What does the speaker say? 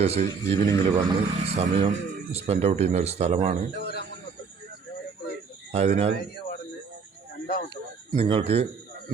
ഈവനിങ്ങിൽ വന്ന് സമയം spend out ചെയ്യുന്ന ഒരു സ്ഥലമാണ്. ആയതിനാൽ നിങ്ങൾക്ക്.